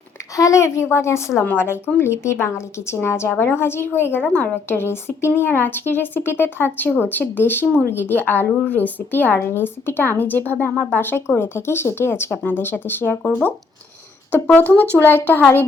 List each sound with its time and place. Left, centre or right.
0.3 s a woman's voice: left
1.5 s a woman's voice: left
14.5 s speech: left